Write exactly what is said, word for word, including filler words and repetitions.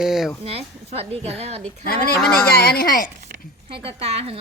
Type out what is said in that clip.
ว ไหนสวัสดีกันแล้วสวัสดีค่ะ ไหนมานี่มานี่ยายอันนี้ให้ ให้ตาตาหัน.